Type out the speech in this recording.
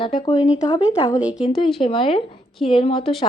করে নিতে হবে, তাহলেই কিন্তু এই সেমাইয়ের ক্ষীরের মতো।